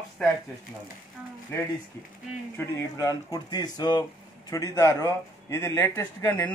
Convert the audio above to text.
తయారు చేస్తున్నాను లేడీస్ కి. ఇప్పుడు కుర్తీస్, చుడిదారు, ఇది లేటెస్ట్ గా నిన్న.